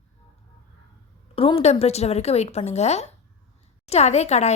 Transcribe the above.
Room temperature வரைக்கும் wait பண்ணுங்கள். Next அதே கடாயில்.